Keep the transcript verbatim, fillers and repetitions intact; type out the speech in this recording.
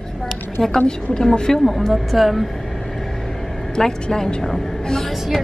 Ja, ik kan niet zo goed helemaal filmen, omdat um, het lijkt klein zo. En dan is hier.